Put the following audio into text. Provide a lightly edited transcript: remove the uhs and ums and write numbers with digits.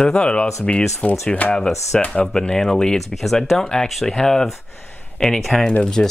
I thought it'd also be useful to have a set of banana leads because I don't actually have any kind of just